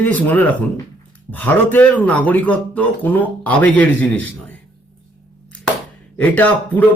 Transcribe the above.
জিনিস মনে রাখুন, ভারতের নাগরিকত্ব কোনো আবেগের জিনিস নয়। এটা পুরো।